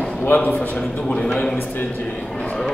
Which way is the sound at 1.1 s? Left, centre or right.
Centre.